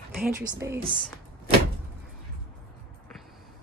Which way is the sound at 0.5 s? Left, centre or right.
Centre.